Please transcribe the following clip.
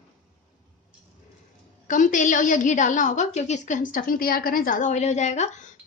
कम तेल या घी डालना होगा क्योंकि इसका हम स्टफिंग तैयार कर रहे हैं, ज़्यादा ऑयल हो जाएगा।